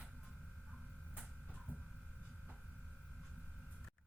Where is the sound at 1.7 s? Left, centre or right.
Left.